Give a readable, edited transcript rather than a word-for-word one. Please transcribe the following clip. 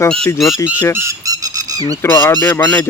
સસ્તી જોતી છે. મિત્રો, આ બે બંને.